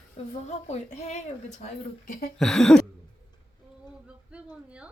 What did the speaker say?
여기서 하고 해, 여기 자유롭게. 오, 몇백 원이야?